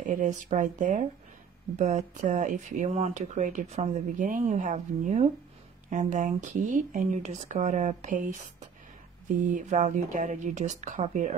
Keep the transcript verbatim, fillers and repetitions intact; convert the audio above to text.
It is right there. But uh, if you want to create it from the beginning, you have new and then key, and you just gotta paste the value that you just copied.